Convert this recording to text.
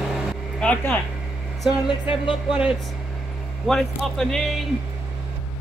Okay, so let's have a look what it's popping in.